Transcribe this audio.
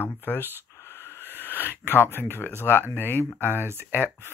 Can't think of its Latin name, as